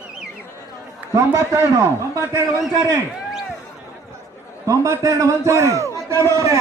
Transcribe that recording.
92. 92 ಒಂದ್ಸಾರಿ, 92 ಒಂದ್ಸಾರಿ.